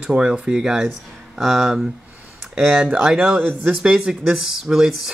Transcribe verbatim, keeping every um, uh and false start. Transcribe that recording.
Tutorial for you guys. Um, and I know this basic this relates.